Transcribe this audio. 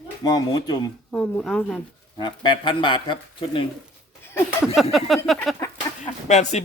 หม้อหมูจุ่ม หม้อหมูเอาหัน ครับ8,000 บาทครับ ชุดหนึ่ง 80